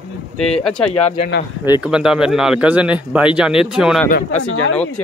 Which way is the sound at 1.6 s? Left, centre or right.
Centre.